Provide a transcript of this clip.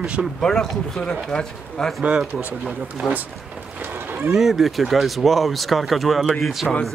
बड़ा खूबसूरत। आज मैं थोड़ा सा आ जाता हूँ गाइस। ये देखिए गाइस, वाह, इस कार का जो है अलग ही शान है।